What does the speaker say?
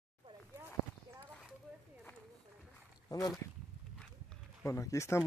Para allá, grabas todo eso y ya nos venimos para acá. Ándale. Bueno, aquí estamos.